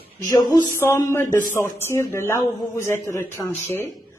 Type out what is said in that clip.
Je vous somme de sortir de là où vous vous êtes retranchés.